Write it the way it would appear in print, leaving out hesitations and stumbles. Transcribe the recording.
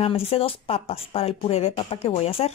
Nada más hice dos papas para el puré de papa que voy a hacer.